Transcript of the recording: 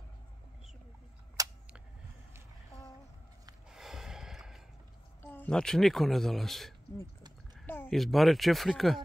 Znači niko ne dolazi. Niko. Iz Bare Čeflika?